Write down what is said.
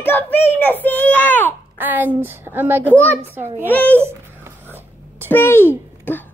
Mega Venus EX! And a Mega Venusaur EX. Beep!